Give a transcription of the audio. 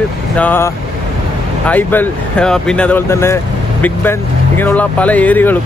ഐബൽ, പിന്നെ അതുപോലെ തന്നെ ബിഗ് ബെൻ, ഇങ്ങനെയുള്ള പല ഏരിയകളും.